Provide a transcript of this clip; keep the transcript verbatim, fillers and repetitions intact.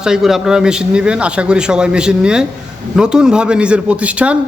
যাচাই করে আপনারা মেশিন নেবেন। আশা করি সবাই মেশিন নিয়ে নতুনভাবে নিজের প্রতিষ্ঠান।